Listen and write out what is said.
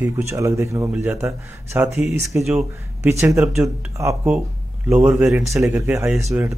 कुछ अलग देखने को मिल जाता है। साथ ही इसके जो पीछे की तरफ जो आपको लोअर वेरिएंट से लेकर के हाईएस्ट वेरिएंट।